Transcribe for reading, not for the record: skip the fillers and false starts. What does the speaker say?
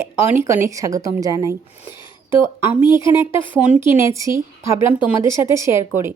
অনেক অনেক স্বাগতম জানাই। তো আমি এখানে একটা ফোন কিনেছি, ভাবলাম তোমাদের সাথে শেয়ার করি।